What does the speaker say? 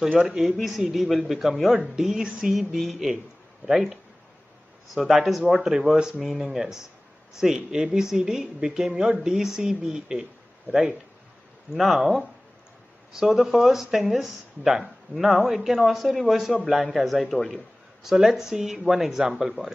So your ABCD will become your DCBA, right? So that is what reverse meaning is. See, ABCD became your DCBA, right? Now, so the first thing is done. Now it can also reverse your blank, as I told you. So let's see one example for it.